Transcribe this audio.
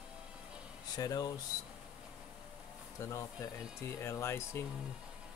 Shadows, turn off the anti-aliasing.